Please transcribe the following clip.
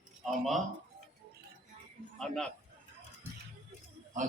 Ama, Anak, at